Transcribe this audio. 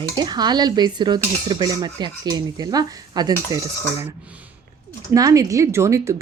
ಹಾಲಲ್ಲಿ ಬೇಯಿಸಿರೋದು ಹೆಸರುಬೇಳೆ ಮತ್ತು ಅಕ್ಕಿ ಏನಿದೆಯಲ್ವ, ಅದನ್ನು ಸೇರಿಸ್ಕೊಳ್ಳೋಣ. ನಾನಿಲ್ಲಿ ಜೋನಿ.